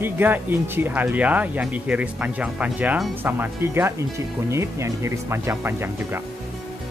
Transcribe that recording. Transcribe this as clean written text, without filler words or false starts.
3 inci halia yang dihiris panjang-panjang sama 3 inci kunyit yang dihiris panjang-panjang juga.